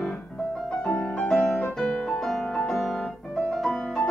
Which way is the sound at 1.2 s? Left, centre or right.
Centre.